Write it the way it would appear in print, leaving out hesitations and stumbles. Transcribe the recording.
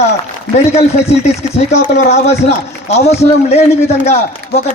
Medical ఫెసిలిటీస్కి Srikakulam రావాల్సిన అవసరం లేని విధంగా ఒక.